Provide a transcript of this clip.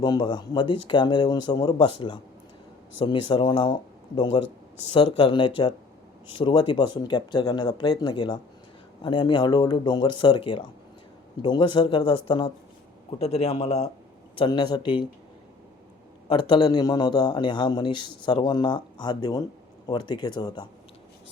शुभम बघा मध्येच कॅमेरा येऊन समोर बसला. सो मी सर्वांना डोंगर सर करण्याच्या सुरुवातीपासून कॅप्चर करण्याचा प्रयत्न केला आणि आम्ही हळूहळू डोंगर सर केला. डोंगर सर करत असताना कुठेतरी आम्हाला चढण्यासाठी अडथळा निर्माण होता आणि हा मनीष सर्वांना हात देऊन वरती खेचत होता.